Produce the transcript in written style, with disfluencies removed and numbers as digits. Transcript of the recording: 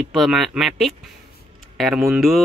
Tipe Matic, air mundur.